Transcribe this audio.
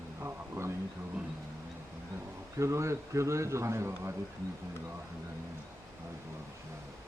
박건영이 변호인이에요. 근데 변호해 줬어. 북한에 가가지고 김일성이가 선생님 날 도와주시라.